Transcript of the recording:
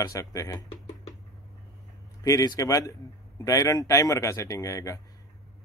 कर सकते हैं। फिर इसके बाद dry run timer का सेटिंग आएगा।